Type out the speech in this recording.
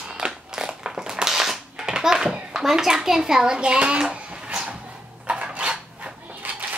Oh, one Shopkin fell again.